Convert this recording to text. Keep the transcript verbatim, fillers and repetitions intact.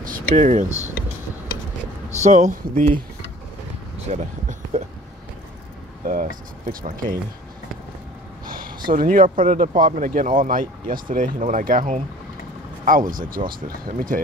Experience. So the just gotta uh, fix my cane. So the New York Predator Department again all night yesterday. You know, when I got home, I was exhausted. Let me tell you.